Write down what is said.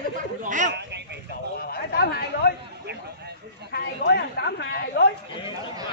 28 hai gối. Hai gối 28 hai gối.